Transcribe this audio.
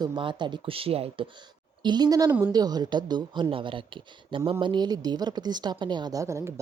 ಮಾತಾಡಿ ಖುಷಿಯಾಯಿತು. ಇಲ್ಲಿಂದ ನಾನು ಮುಂದೆ ಹೊರಟದ್ದು ಹೊನ್ನಾವರಕ್ಕೆ. ನಮ್ಮ ಮನೆಯಲ್ಲಿ ದೇವರ ಪ್ರತಿಷ್ಠಾಪನೆ ಆದಾಗ ನನಗೆ.